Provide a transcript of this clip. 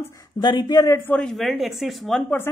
The repair rate for each weld exceeds 1%.